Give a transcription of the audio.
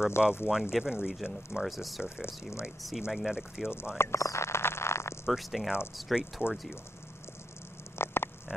Above one given region of Mars's surface, you might see magnetic field lines bursting out straight towards you.